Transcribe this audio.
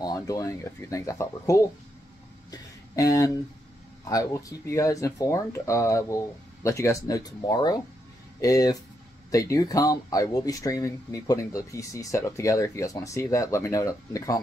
On doing a few things I thought were cool. And I will keep you guys informed. I will let you guys know tomorrow. If they do come, I will be streaming me putting the PC setup together. If you guys want to see that, let me know in the comment.